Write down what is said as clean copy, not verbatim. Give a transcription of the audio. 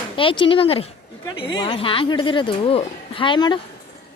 ಏ ಚಿನ್ನಿ ಬಂಗಾರಿ, ಹ್ಯಾಂಗೆ ಹಿಡ್ದಿರೋದು? ಹಾಯ್ ಮಾಡು.